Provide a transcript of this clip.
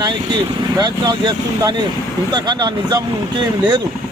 ప్రయత్నాలు చేస్తుందని ఇంతకన్నా నిజం ఇంకేం లేదు.